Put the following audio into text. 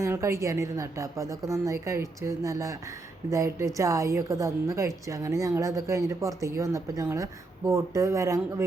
ഞങ്ങൾ കഴിക്കാനിരുന്നു കേട്ടോ. അപ്പോൾ അതൊക്കെ നന്നായി കഴിച്ച് നല്ല ഇതായിട്ട് ചായയൊക്കെ തന്ന് കഴിച്ചു. അങ്ങനെ ഞങ്ങളതൊക്കെ കഴിഞ്ഞിട്ട് പുറത്തേക്ക് വന്നപ്പോൾ ഞങ്ങൾ ബോട്ട് വരാൻ.